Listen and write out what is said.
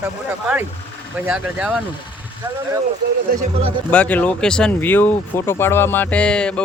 ફોટા પાડી પછી આગળ જવાનું છે. બાકી location, view, photo પાડવા માટે બહુ.